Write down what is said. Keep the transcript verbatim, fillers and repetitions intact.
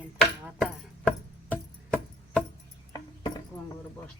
తర్వాత గోంగూర బోస్ట్.